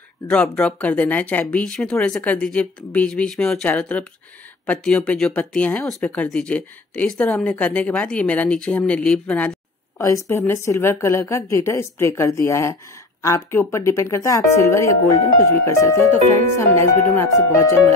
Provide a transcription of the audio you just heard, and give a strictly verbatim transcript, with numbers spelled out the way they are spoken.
Drop drop कर देना है, चाहे बीच में थोड़े से कर दीजिए, बीच बीच में, और चारों तरफ पत्तियों पे जो पत्तियां हैं उस पर कर दीजिए। तो इस तरह हमने करने के बाद ये मेरा नीचे हमने लीव्स बना दिया और इस पर हमने सिल्वर कलर का ग्लिटर स्प्रे कर दिया है। आपके ऊपर डिपेंड करता है, आप सिल्वर या गोल्डन कुछ भी कर सकते हैं। तो फ्रेंड्स, हम नेक्स्ट वीडियो में आपसे बहुत जल्द।